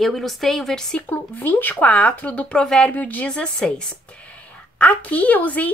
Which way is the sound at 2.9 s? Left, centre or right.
Left.